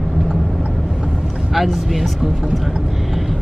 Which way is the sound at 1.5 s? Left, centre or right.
Centre.